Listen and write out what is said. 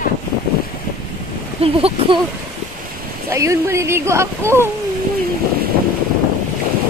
Buko. So, ayun, maliligo ako. Maliligo.